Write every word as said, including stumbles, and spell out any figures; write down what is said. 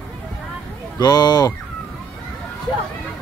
Go.